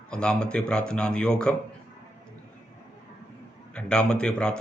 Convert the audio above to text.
ഒന്നാമത്തെ പ്രാർത്ഥനാ നിയോഗം, രണ്ടാമത്തെ പ്രാർത്ഥന.